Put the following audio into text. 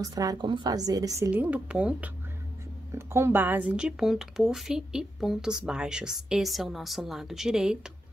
Mostrar como fazer esse lindo ponto com base de ponto puff e pontos baixos. Esse é o nosso lado direito.